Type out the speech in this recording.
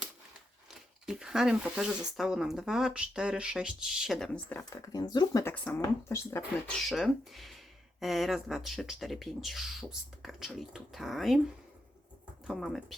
I w Harrym Potterze zostało nam 2, 4, 6, 7 zdrapek, więc zróbmy tak samo. Też zdrapmy 3. Raz, 2, 3, 4, 5, szóstka, czyli tutaj. To mamy.